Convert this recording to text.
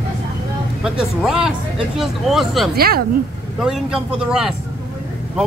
But this rice, it's just awesome. Yeah. But we didn't come for the rice. Well,